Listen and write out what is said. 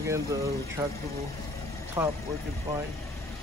Again, the retractable top working fine.